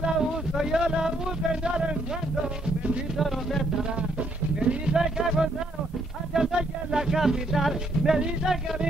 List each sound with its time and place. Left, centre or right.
0.6 s speech: right
3.2 s music: centre
4.6 s music: right
4.9 s music: right
6.3 s a sound: right
7.2 s music: centre